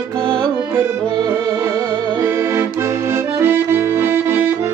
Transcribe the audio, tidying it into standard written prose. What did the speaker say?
Калтырбай.